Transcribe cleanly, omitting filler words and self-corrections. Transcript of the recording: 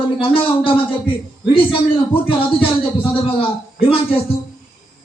మీకు అండగా ఉంటామని చెప్పి, వీడీసీ కమిటీలను పూర్తిగా రద్దు చేయాలని చెప్పి సందర్భంగా డిమాండ్ చేస్తూ.